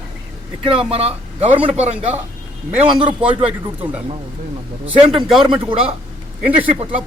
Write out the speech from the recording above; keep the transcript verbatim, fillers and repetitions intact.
ఇక్కడ మన గవర్నమెంట్ పరంగా మేమందరూ పాజిటివ్ యాటిట్యూడ్తో ఉండాలి. Same time government కూడా ఇండస్ట్రీ పట్ల.